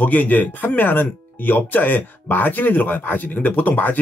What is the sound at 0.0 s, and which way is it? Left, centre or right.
Speech, left.